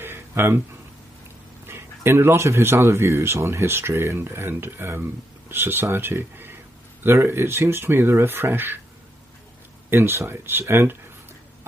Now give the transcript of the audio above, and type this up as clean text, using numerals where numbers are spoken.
In a lot of his other views on history and society, it seems to me there are fresh insights. And